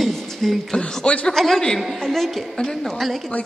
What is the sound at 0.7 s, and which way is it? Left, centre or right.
Speech, left.